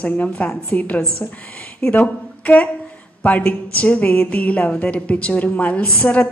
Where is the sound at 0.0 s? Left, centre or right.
Left.